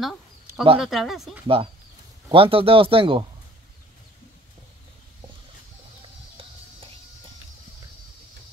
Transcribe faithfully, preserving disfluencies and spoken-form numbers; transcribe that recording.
No, póngalo otra vez, sí. Va. ¿Cuántos dedos tengo?